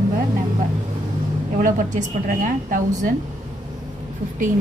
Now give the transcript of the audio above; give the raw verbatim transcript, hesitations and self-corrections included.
Number எவ்வளோ purchase பண்ணுறாங்க? Thousand fifteen.